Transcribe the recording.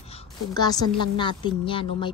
Hugasan lang natin yan. O may